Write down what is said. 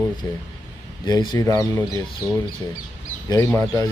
છે, જય શ્રી રામનો જે શોર છે, જય માતાજી.